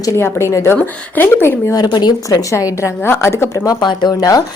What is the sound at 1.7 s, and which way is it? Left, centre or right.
Speech, left.